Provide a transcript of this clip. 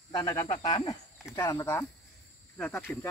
Đàn này đàn 8 này, kiểm tra đàn 8. Giờ ta kiểm tra.